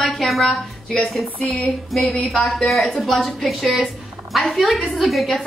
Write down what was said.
My camera so you guys can see maybe back there. It's a bunch of pictures. I feel like this is a good gift.